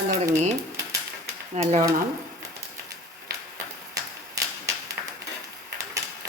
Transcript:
തുടങ്ങി നല്ലോണം.